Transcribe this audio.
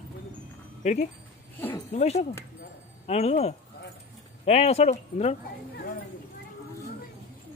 ఎడికి నువ్వు వేసావు ఆయన ఏ వస్తాడు ఇంద్ర.